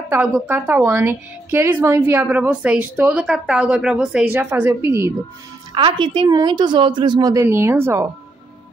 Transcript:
Catálogo Catawane, que eles vão enviar para vocês todo o catálogo aí para vocês já fazer o pedido. Aqui tem muitos outros modelinhos, ó.